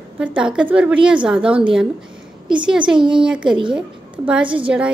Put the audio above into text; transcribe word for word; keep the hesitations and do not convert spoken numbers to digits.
पर ताकतवर बड़ियां ज़्यादा होंदियां न। इसी असें इ'यां इ'यां करियै ते बाद च जेह्ड़ा।